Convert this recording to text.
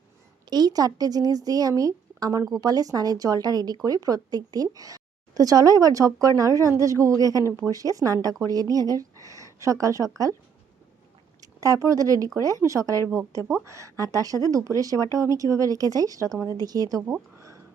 এই চারটে জিনিস দিয়ে আমি আমার গোপালের স্নানের জলটা রেডি করি প্রত্যেক দিন। তো চলো এবার ঝপ করে নাড়ু সন্দেশ গুবুকে এখানে বসিয়ে স্নানটা করিয়ে নিই আগে সকাল সকাল। তারপর ওদের রেডি করে আমি সকালের ভোগ দেবো, আর তার সাথে দুপুরের সেবাটাও আমি কীভাবে রেখে যাই সেটা তোমাদের দেখিয়ে দেবো।